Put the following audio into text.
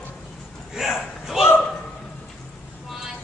Yeah, come on.